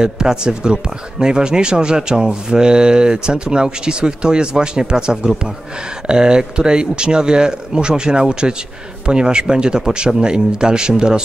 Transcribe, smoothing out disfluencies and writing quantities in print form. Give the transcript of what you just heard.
Pracy w grupach. Najważniejszą rzeczą w Centrum Nauk Ścisłych to jest właśnie praca w grupach, której uczniowie muszą się nauczyć, ponieważ będzie to potrzebne im w dalszym dorosłym.